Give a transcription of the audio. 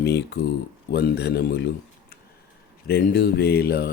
మీకు వందనములు. 2000.